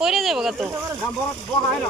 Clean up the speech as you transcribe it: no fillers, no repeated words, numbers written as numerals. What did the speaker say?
পড়ে যাবো তো।